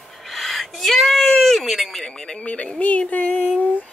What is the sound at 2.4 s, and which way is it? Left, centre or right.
Music, left.